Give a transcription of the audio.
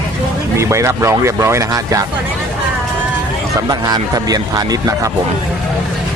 มีใบรับรองเรียบร้อยนะฮะจาก สำนักงานทะเบียนพาณิชย์นะครับผม